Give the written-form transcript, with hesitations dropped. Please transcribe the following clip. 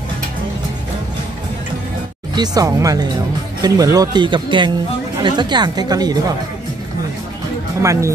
ที่สองมาแล้ว เป็นเหมือนโรตีกับแกงอะไรสักอย่างแกงกะหรี่หรือเปล่า ประมาณนี้